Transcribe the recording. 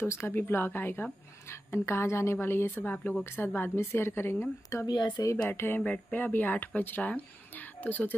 तो उसका भी ब्लॉग आएगा। एंड कहाँ जाने वाले ये सब आप लोगों के साथ बाद में शेयर करेंगे। तो अभी ऐसे ही बैठे हैं बेड पे, अभी 8 बज रहा है, तो सोचे।